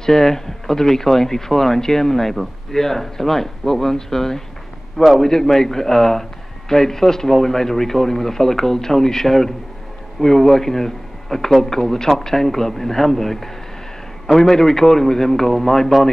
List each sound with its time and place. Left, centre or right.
0.0 s speech: centre